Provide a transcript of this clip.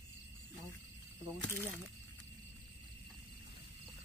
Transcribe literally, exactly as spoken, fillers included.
เอาลงที่อย่างนี้